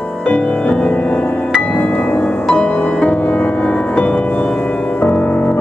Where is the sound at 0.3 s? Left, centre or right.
Left.